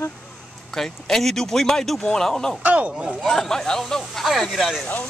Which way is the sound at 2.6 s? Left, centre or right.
Right.